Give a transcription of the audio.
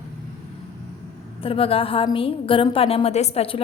तर बघा, हा मी गरम पाण्यामध्ये स्पॅच्युला.